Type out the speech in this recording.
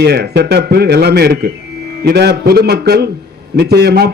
Setup எல்லாமே இருக்கு. இதை பொதுமக்கள் நிச்சயமா.